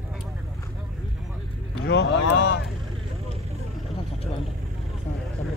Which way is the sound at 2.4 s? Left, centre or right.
Left.